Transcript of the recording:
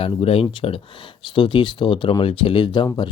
అనుగ్రహించాడు. స్తుతి స్తోత్రములు చెల్లిద్దాం.